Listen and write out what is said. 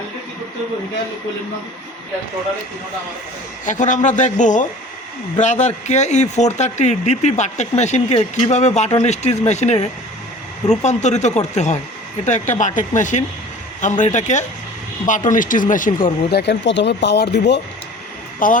কি করতে হবে এটা কইলেন না। এখন আমরা দেখব brother KE 430 DP batik মেশিনকে কিভাবে বাটন স্টিচ মেশিনে রূপান্তরিত করতে হয়। এটা একটা বাটেক মেশিন, আমরা এটাকে button stitch machine করব। দেখেন, প্রথমে পাওয়ার দিব। পাওয়ার।